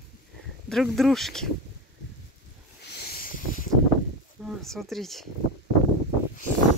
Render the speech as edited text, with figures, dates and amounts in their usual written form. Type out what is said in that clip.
Друг дружке. Смотрите.